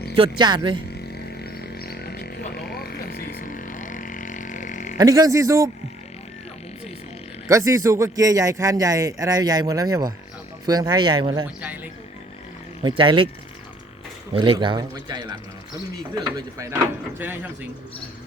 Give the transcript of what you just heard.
จดจาดเลย มันไม่ชั่วหรอเครื่องสี่สูบเนาะ อันนี้เครื่องสี่สูบ เครื่องผมสี่สูบเลยนะ ก็สี่สูบก็เกียร์ใหญ่คานใหญ่อะไรใหญ่หมดแล้วใช่ป่ะเฟืองท้ายใหญ่หมดแล้ว หัวใจเล็ก หัวใจเล็ก ไม่เล็กแล้ว เป็นหัวใจหลักเนาะถ้าไม่มีเครื่องเลยจะไปได้ใช่ไหมช่างสิงห์?